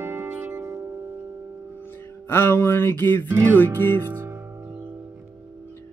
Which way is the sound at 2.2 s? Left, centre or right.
Left.